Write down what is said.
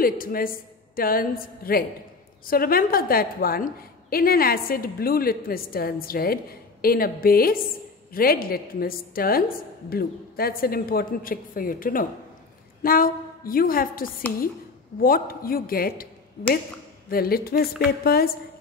Litmus turns red. So remember that one. In an acid, blue litmus turns red. In a base, red litmus turns blue. That's an important trick for you to know. Now, you have to see what you get with the litmus papers.